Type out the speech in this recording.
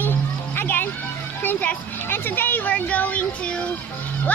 Again, Princess, and today we're going to